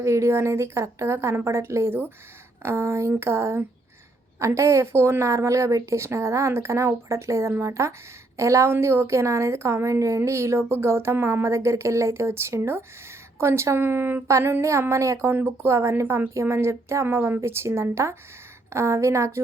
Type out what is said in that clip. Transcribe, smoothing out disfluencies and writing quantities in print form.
Video అనేది కరెక్ట్గా కనపడట్లేదు. ఇంకా అంటే ఫోన్ నార్మల్గా పెట్టేసిన కదా, అందుకనే అవుపడట్లేదు అనమాట. ఎలా ఉంది, ఓకేనా అనేది కామెంట్ చేయండి. ఈలోపు గౌతమ్ మా అమ్మ దగ్గరికి వెళ్ళి అయితే వచ్చిండు. కొంచెం పనుండి అమ్మని అకౌంట్ బుక్ అవన్నీ పంపించమని చెప్తే అమ్మ పంపించిందంట. అవి నాకు.